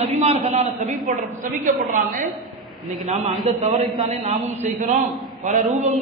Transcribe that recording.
நபிமார்களால் சபிக்கப்படுறாங்க. இன்னைக்கு நாம அந்த தவறைத்தானே நாமும் செய்கிறோம். பல ரூபங்கள்.